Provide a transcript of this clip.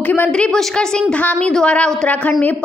मुख्यमंत्री पुष्कर सिंह धामी द्वारा उत्तराखंड में